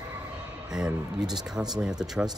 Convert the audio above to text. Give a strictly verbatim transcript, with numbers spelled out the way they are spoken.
And you just constantly have to trust.